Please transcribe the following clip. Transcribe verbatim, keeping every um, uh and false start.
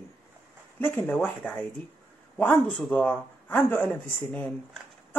لكن لو واحد عادي وعنده صداع، عنده ألم في السنان.